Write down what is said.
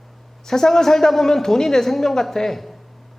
세상을 살다 보면 돈이 내 생명 같아.